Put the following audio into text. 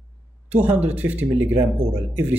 250 mg oral every.